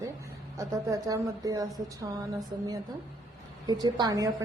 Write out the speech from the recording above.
आता त्याच्यामध्ये असं छान असं मी आता हे जे पाणी आपण.